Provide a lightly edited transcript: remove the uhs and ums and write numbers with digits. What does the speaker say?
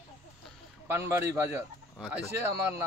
পানবাড়ি বাজার। আচ্ছা। এসে আমার।